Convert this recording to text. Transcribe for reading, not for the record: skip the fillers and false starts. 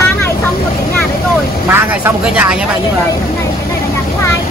3 ngày xong một cái nhà đấy rồi. 3 ngày xong một cái nhà anh em ạ, nhưng mà cái này là nhà thứ hai.